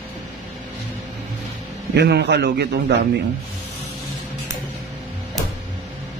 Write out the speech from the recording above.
Yun mga kalugit, ang dami oh.